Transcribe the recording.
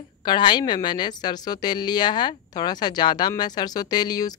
कढ़ाई में मैंने सरसों तेल लिया है, थोड़ा सा ज़्यादा मैं सरसों तेल यूज़।